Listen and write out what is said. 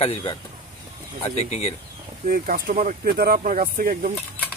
কাজিরবাগ আর technical. Customer ক্রেতারা আপনার কাছ থেকে একদম।